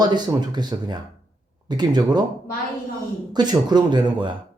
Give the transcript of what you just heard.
됐으면 좋겠어, 그냥. 느낌적으로? My. 그쵸. 그러면 되는 거야.